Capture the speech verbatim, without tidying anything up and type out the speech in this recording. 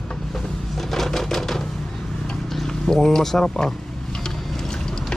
Mukhang masarap ah.